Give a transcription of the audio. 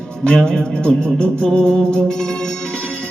ഞാൻ കൊണ്ടുപോകും.